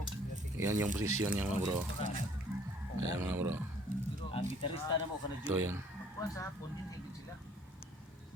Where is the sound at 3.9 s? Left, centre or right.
Right.